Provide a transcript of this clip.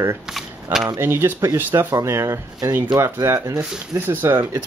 And you just put your stuff on there, and then you go after that. And this is it's.